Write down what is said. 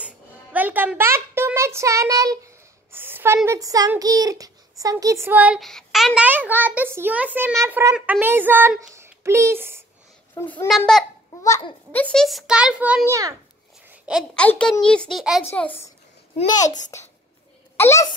Welcome back to my channel, Fun with Sankeerth, Sankeerth's World, and I got this USA map from Amazon. Please, number 1, this is California. And I can use the edges. Next, Alaska.